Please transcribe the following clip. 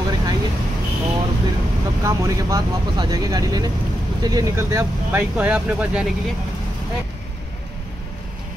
वगैरह खाएंगे और फिर सब काम होने के बाद वापस आ जाएंगे गाड़ी लेने। तो चलिए निकलते हैं अब, बाइक तो है अपने पास जाने के लिए।